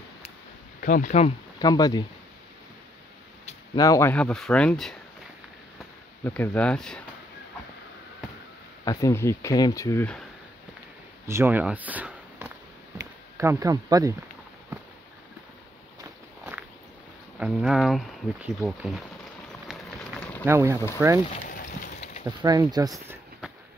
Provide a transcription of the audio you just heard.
Come, come, come, buddy. Now I have a friend. Look at that. I think he came to join us. Come, come, buddy. And now we keep walking. Now we have a friend. The friend just